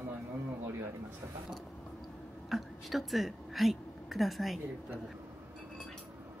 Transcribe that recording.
飲み物のご利用ありましたか？あ、一つ、はい、ください。